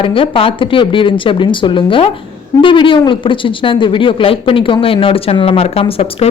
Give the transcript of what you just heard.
பாருங்க, பார்த்துட்டு எப்படி இருந்துச்சு அப்படின்னு சொல்லுங்கள். இந்த வீடியோ உங்களுக்கு பிடிச்சிருந்துச்சுன்னா இந்த வீடியோக்கு லைக் பண்ணிக்கோங்க. என்னோட சேனலை மறக்காமல் சப்ஸ்கிரைப்.